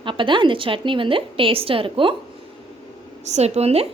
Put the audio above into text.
அப்போ தான் இந்த சட்னி வந்து டேஸ்ட்டாக இருக்கும். ஸோ இப்போ வந்து